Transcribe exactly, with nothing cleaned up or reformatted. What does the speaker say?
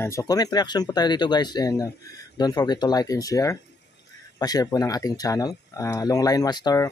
So comment reaction po tayo dito guys, and uh, don't forget to like and share. Pa-share po ng ating channel. Uh, Long Line Master.